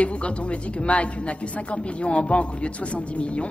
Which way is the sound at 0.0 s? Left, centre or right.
Left.